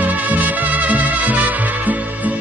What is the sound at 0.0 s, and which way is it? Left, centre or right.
Music, right.